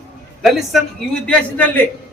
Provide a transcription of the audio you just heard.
ದಲಿತ ಈ ದೇಶದಲ್ಲಿ.